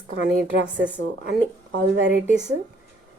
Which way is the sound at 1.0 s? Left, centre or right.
Right.